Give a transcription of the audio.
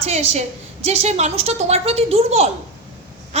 এসে যে সেই মানুষটা তোমার প্রতি দুর্বল।